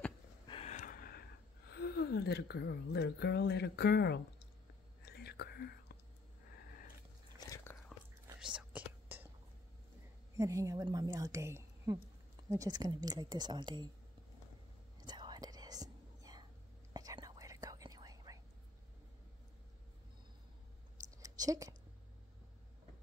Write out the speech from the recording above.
Oh, little girl, little girl, little girl. Little girl. Little girl. You're so cute. You're gonna hang out with mommy all day. Hmm. We're just gonna be like this all day. Is that what it is? Yeah. I got nowhere to go anyway, right? Shake.